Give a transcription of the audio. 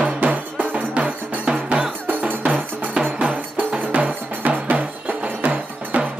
(no speech)